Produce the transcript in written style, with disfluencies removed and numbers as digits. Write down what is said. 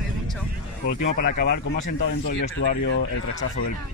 Mucho. Por último, para acabar, ¿cómo ha sentado dentro del vestuario el rechazo del